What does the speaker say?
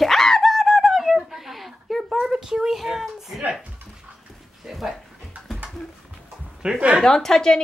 Ah, no, no, no, your barbecuey hands. What? Don't touch any.